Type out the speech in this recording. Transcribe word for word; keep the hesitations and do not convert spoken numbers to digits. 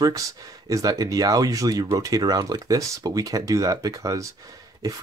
Works is that in Yao, usually you rotate around like this, but we can't do that because if